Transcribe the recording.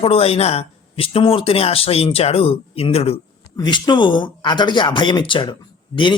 అయిన విష్ణుమూర్తిని ఆశ్రయించాడు ఇంద్రుడు. విష్ణువు అతడికి అభయమిచ్చాడు. దీని